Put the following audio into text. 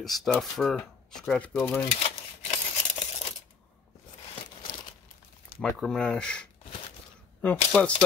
Stuff for scratch building. Micromesh. You know, flat stuff.